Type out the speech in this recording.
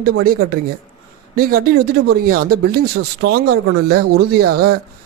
மாடியே கட்டுறீங்க. நீங்கள் கட்டிட்டு விற்றுட்டு போகிறீங்க. அந்த பில்டிங் ஸ்ட்ராங்காக இருக்கணும் இல்லை, உறுதியாக.